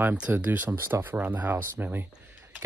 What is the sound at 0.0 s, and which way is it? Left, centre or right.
Speech, right.